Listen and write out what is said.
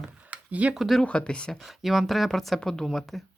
Є куди рухатися, і вам треба про це подумати.